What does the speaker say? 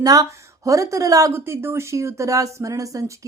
ಹೊರತರಲಾಗುತ್ತಿದ್ದು, ಶ್ರೀಯುತರ ಸ್ಮರಣ ಸಂಚಿಕೆ.